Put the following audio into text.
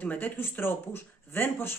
Με τέτοιους τρόπους δεν